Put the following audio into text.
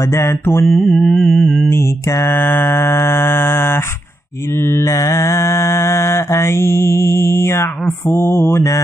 النكاح إلا أن يعفون.